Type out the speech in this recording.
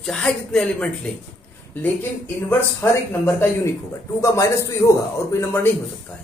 चाहे जितने एलिमेंट लें, लेकिन इनवर्स हर एक नंबर का यूनिक होगा। 2 का -2 ही होगा और कोई नंबर नहीं हो सकता है।